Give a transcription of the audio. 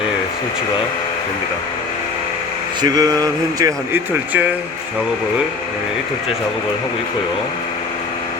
설치가 됩니다. 지금 현재 한 이틀째 작업을 하고 있고요.